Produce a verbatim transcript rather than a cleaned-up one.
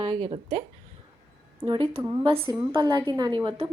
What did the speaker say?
ಚೆನ್ನಾಗಿರುತ್ತೆ. ನೋಡಿ, ತುಂಬ ಸಿಂಪಲ್ಲಾಗಿ ನಾನಿವತ್ತು.